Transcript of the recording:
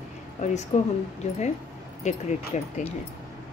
और इसको हम जो है डेकोरेट करते हैं।